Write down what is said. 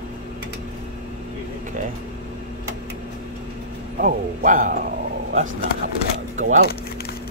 Okay. Oh, wow. That's not how we go out.